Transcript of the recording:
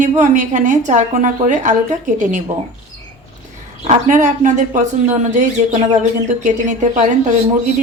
আমি এখানে চার কোনা করে আলুটা কেটে নিব। আপনারা আপনাদের পছন্দ অনুযায়ী যে কোনোভাবে কিন্তু কেটে নিতে পারেন, তবে মুরগি।